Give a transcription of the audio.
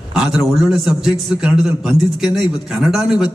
ಆ ಥರ ಒಳ್ಳೊಳ್ಳೆ ಸಬ್ಜೆಕ್ಟ್ಸ್ ಕನ್ನಡದಲ್ಲಿ ಬಂದಿದ್ಕೇನೆ ಇವತ್ತು ಕನ್ನಡನೂ ಇವತ್ತು.